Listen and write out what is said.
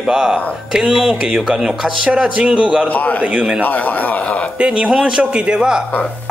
ば、天皇家ゆかりの橿原神宮があるところで有名なんです。で、日本書紀では、